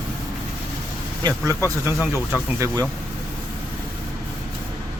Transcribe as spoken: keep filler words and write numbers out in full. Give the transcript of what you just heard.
예, 블랙박스 정상적으로 작동되고요.